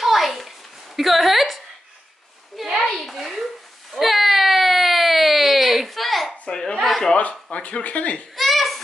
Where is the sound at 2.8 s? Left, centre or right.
Centre.